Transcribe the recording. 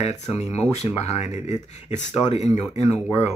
Had some emotion behind it. It started in your inner world.